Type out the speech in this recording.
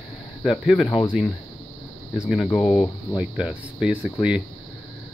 That pivot housing is going to go like this. Basically,